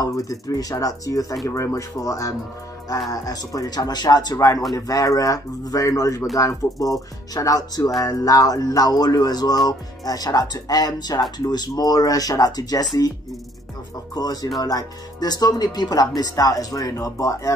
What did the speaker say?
With the three, shout out to you. Thank you very much for supporting the channel. Shout out to Ryan Oliveira, very knowledgeable guy in football. Shout out to Laolu as well. Shout out to M. Shout out to Luis Mora. Shout out to Jesse. Of course, you know, like there's so many people I've missed out as well, you know. But